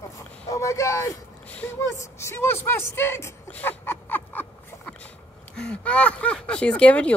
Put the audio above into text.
Oh my God! She wants my stick. She's giving you.